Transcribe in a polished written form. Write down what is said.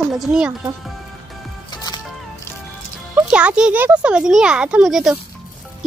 समझ नहीं आता वो क्या चीज़ है, कुछ समझ नहीं आया था मुझे तो।